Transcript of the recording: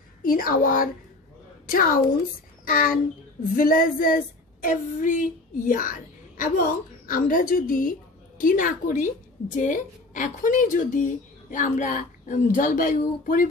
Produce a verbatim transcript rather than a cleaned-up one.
In our towns and villages every year. এবং আমরা যদি কি না করি যে এখনই যদি আমরা জলবায়ু।